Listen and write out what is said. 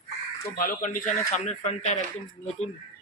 খুব ভালো কন্ডিশনে, সামনের ফ্রন্ট টায়ার একদম নতুন।